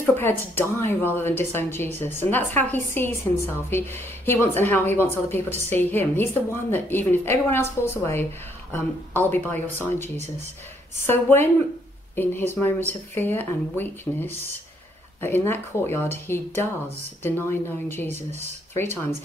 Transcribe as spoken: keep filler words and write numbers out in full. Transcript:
Prepared to die rather than disown Jesus. And that's how he sees himself. He, he wants, and how he wants other people to see him. He's the one that even if everyone else falls away, um, I'll be by your side, Jesus. So when in his moment of fear and weakness, uh, in that courtyard, he does deny knowing Jesus three times.